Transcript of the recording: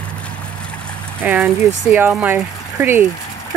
And you see all my pretty,